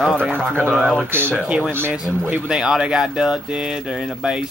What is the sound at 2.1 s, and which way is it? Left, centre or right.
Speech, centre.